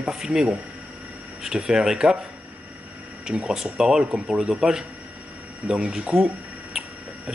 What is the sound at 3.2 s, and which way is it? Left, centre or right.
Speech, centre.